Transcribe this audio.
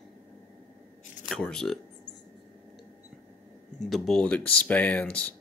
Of course, the bullet expands.